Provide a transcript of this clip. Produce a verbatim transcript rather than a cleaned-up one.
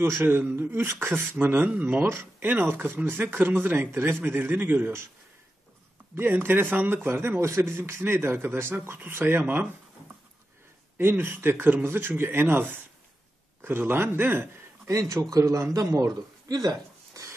Gökkuşağının üst kısmının mor, en alt kısmının ise kırmızı renkte resmedildiğini görüyor. Bir enteresanlık var değil mi? Oysa bizimkisi neydi arkadaşlar? Kutu sayamam. En üstte kırmızı çünkü en az kırılan değil mi? En çok kırılan da mordu. Güzel.